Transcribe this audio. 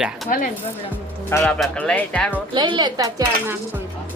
ભલે ને બગડા. ચાલો, આપણે લઈ ચાર રોટલી. લઈ લેતા ચાર નાખો.